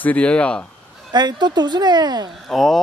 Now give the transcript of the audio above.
Xws li yog? Es tuaj tus xwb ne.